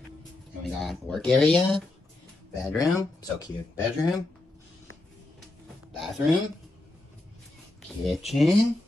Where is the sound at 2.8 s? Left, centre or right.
Centre.